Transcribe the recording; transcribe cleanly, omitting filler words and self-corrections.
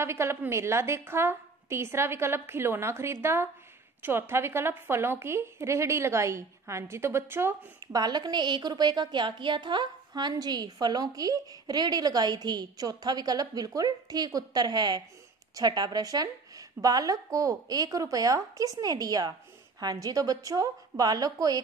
विकल्प मेला देखा, तीसरा विकल्प खिलौना खरीदा, चौथा विकल्प फलों की रेहड़ी लगाई। हाँ जी, तो बच्चों बालक ने 1 रुपए का क्या किया था? हाँ जी, फलों की रेहड़ी लगाई थी। चौथा विकल्प बिल्कुल ठीक उत्तर है। छठा प्रश्न, बालक को 1 रुपया किसने दिया? हाँ जी, तो बच्चों बालक को 1